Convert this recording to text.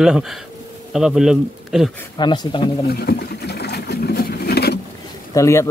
Belum, aduh panas di tangan teman. Kita lihat.